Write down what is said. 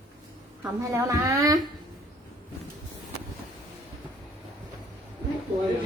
ทำให้แล้วนะ ไม่กลัว